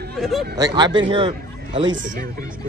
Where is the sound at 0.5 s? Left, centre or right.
Centre.